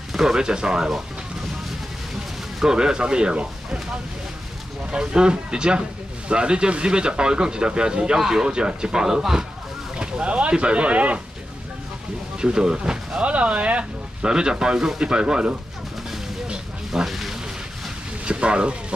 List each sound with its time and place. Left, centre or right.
0.3 s speech: centre
2.6 s speech: centre
4.9 s speech: right
8.5 s speech: right
9.9 s speech: right
12.4 s speech: right
13.2 s speech: right
14.2 s speech: right
16.4 s a sound: centre
17.0 s speech: centre
18.2 s speech: right